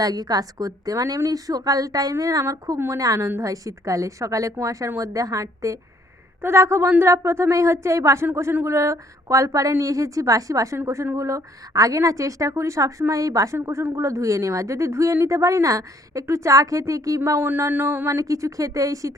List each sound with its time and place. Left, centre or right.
0.0 s a woman's voice: right
13.6 s a woman's voice: right
18.2 s a woman's voice: right